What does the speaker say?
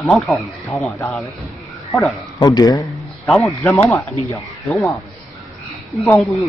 မောက်ထောင်ထောင်းပါဒါပဲဟုတ်တယ်လား။ ဟုတ်တယ်။ ဒါမှလက်မောင်းမှာအနီရောင်လုံးဝပဲဥကောင်းကူ။